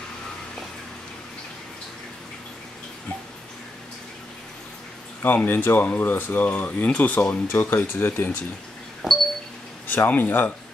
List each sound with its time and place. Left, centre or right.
5.2 s speech: left
7.2 s speech: left
9.0 s a sound: centre
9.8 s speech: left